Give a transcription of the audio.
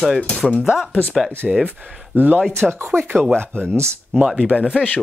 So from that perspective, lighter, quicker weapons might be beneficial.